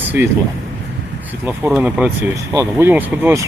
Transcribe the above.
Світла. Світлофори не працюють. Ладно, будемо сподіватися,